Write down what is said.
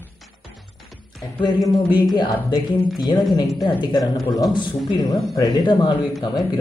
Aquarium hobby එකේ අත්දැකීම් තියෙන කෙනෙක්ට ඇති කරන්න පුළුවන් සුපිරිම ප්‍රෙඩේටර් මාළුවෙක් තමයි.